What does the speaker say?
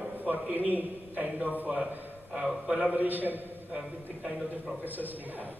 For any kind of collaboration with the kind of the professors we have.